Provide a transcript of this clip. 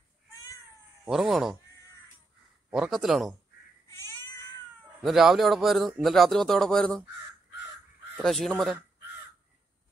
ഉറങ്ങുവാണോ? ഉറക്കത്തിലാണോ? ഇന്നലെ രാവിലെ എവിടെ പോയായിരുന്നു? ഇന്നലെ രാത്രി മൊത്തം എവിടെ പോയായിരുന്നു? ഇത്ര ക്ഷീണം വരാൻ?